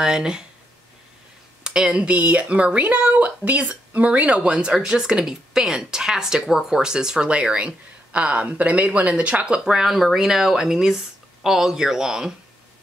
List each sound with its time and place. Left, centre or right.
0.0 s speech: centre
1.6 s speech: centre